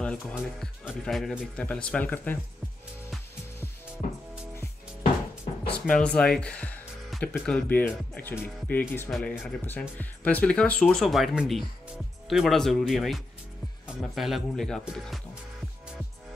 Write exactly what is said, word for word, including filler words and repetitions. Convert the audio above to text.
Alcoholic. अभी try करके देखते हैं, पहले स्मेल करते हैं। Smells like typical beer, actually beer की स्मेल है हंड्रेड परसेंट। पर इस पर लिखा हुआ है source of vitamin D, तो ये बड़ा ज़रूरी है भाई। अब मैं पहला घूंट लेकर आपको दिखाता हूँ।